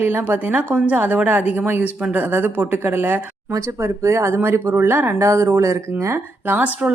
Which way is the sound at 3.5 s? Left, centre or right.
Right.